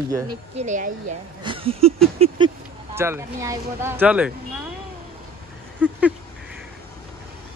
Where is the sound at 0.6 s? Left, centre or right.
Right; by 4.3 s centre.